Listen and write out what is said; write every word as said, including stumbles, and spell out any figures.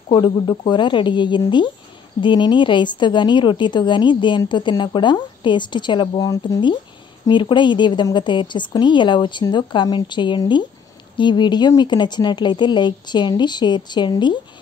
కోడిగుడ్డు కూర రెడీ అయ్యింది. దీనిని రైస్తో కానీ రోటీతో కానీ దేనితో తిన్నా కూడా టేస్ట్ చాలా బాగుంటుంది. మీరు కూడా ఇదే విధంగా తయారు చేసుకుని ఎలా వచ్చిందో కామెంట్ చేయండి. ఈ వీడియో మీకు నచ్చినట్లయితే లైక్ చేయండి, షేర్ చేయండి.